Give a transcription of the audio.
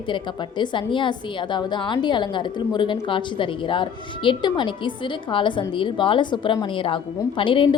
திறக்கப்பட்டு சன்னியாசி அதாவது ஆண்டி அலங்காரத்தில் முருகன் காட்சி தருகிறார். 8 மணிக்கு சிறு காலசந்தியில் பாலசுப்பிரமணியராகவும் 12.